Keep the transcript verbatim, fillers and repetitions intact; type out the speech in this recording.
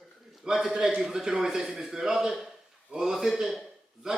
двадцять третьої позачергової сесії міської ради оголосити.